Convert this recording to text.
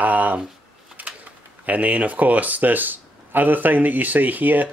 And then of course this other thing that you see here,